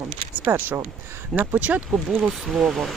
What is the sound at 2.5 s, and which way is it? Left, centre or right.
Speech, centre.